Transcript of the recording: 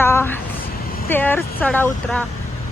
Stairs चढा उतरा.